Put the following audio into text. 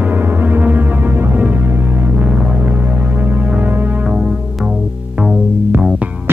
(no speech)